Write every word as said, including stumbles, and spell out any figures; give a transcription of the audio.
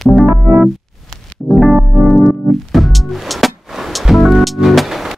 (no speech)